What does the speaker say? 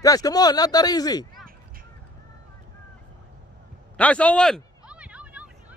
Guys, come on, not that easy. Nice, Owen.